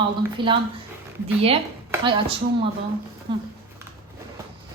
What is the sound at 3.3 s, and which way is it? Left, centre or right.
Speech, centre.